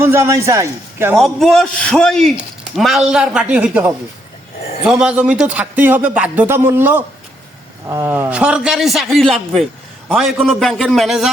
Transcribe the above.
জামাই চাই কেমন? অবশ্যই মালদার পার্টি হইতে হবে, জমা জমি তো থাকতেই হবে বাধ্যতামূলক। সরকারি চাকরি লাগবে, হয় কোনো ব্যাংকের ম্যানেজার।